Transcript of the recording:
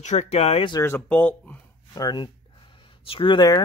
Trick, guys, there's a bolt or screw there.